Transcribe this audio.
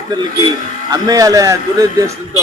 ఇతరులకి అమ్మేయాలనే దురుద్దేశంతో.